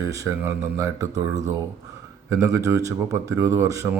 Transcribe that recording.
വിശേഷങ്ങൾ, നന്നായിട്ട് തൊഴുതോ എന്നൊക്കെ ചോദിച്ചപ്പോൾ 10-20 വർഷം.